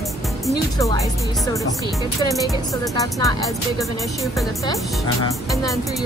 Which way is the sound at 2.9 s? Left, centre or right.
Centre.